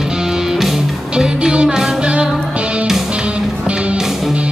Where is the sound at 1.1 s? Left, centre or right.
Centre.